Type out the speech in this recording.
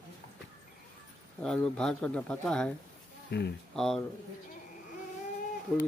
Lalu bhar ko da pata hai. Aur.